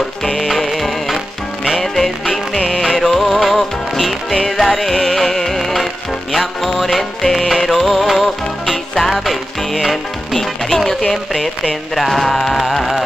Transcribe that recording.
Que me des dinero y te daré mi amor entero. Y sabes bien, mi cariño siempre tendrás.